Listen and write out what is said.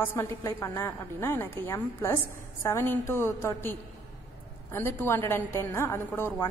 Multiply பண்ண அப்படின்னா எனக்கு m plus 7 into 30 வந்து 210, அது கூட ஒரு 1.